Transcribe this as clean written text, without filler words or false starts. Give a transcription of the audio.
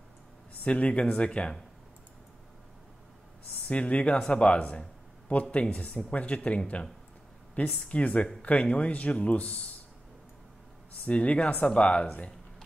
Se liga nisso aqui. Se liga nessa base. Potência 50 de 30. Pesquisa canhões de luz. Se liga nessa base.